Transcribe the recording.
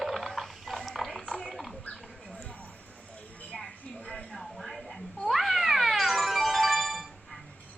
เราจะได้ชิม อยากชิมอันหน่อไม้อัน ว้าว อัน